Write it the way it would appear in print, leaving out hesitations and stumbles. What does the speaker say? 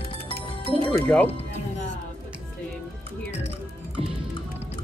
Here we go. And then, what's his name? Here.